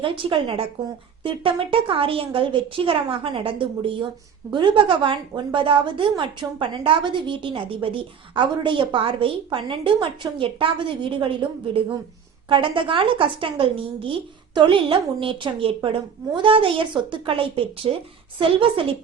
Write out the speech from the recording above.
நிகழ்ச்சிகள் நடக்கும். திட்டமிட்ட காரியங்கள் வெற்றிகரமாக நடந்து முடியும். குரு பகவான் 9வது மற்றும் 12வது வீட்டின் அதிபதி. அவருடைய பார்வை 12 மற்றும் 8வது வீடுகளிலும் விழுகும். கடந்த கால கஷ்டங்கள் நீங்கி தொழில முன்னேற்றம் ஏற்படும். மூதாதையர் சொத்துக்களை பெற்று செல்வ செழிப்பு.